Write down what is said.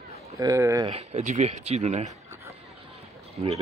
É divertido, né? Ver.